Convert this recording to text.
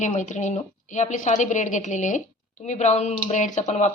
हे मैत्रिणींनो, हे आपले साधे ब्रेड घेतलेले आहे. तुम्ही ब्राऊन ब्रेडचा पण वापर.